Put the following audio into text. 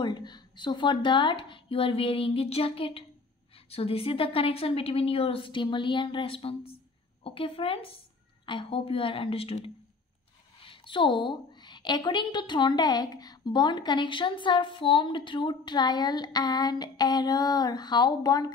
So for that you are wearing a jacket. So this is the connection between your stimuli and response. Okay friends, I hope you are understood. So according to Thorndike, bond connections are formed through trial and error. How bond